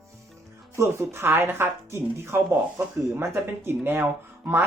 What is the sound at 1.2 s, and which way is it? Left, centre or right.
Speech, right.